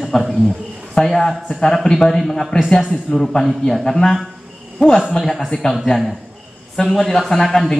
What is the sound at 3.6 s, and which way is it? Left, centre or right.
Speech, centre.